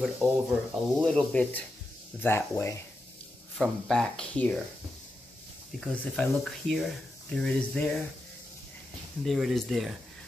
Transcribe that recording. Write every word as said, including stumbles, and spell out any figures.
It over a little bit that way from back here, because if I look here, there it is there, and there it is there.